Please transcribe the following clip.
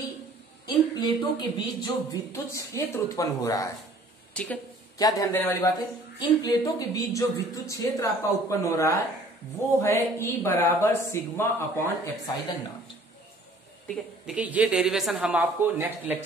इन प्लेटों के बीच जो विद्युत क्षेत्र उत्पन्न हो रहा है, ठीक है, क्या ध्यान देने वाली बात है, इन प्लेटों के बीच जो विद्युत क्षेत्र आपका उत्पन्न हो रहा है वो है E बराबर sigma upon epsilon not. ठीक है, देखिए ये डेरिवेशन हम आपको नेक्स्ट लेक्चर।